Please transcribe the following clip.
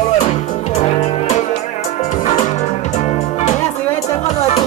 Mira, si ves, tengo los.